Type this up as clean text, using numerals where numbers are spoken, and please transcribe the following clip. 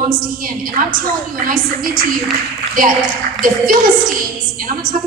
Belongs to him. And I'm telling you, and I submit to you, that the Philistines, and I'm going to talk